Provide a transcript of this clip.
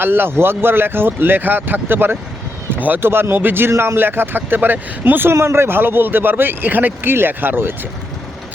আল্লাহু আকবার লেখা থাকতে পারে, হয়তোবা নবীজির নাম লেখা থাকতে পারে। মুসলমানরাই ভালো বলতে পারবে এখানে কি লেখা রয়েছে।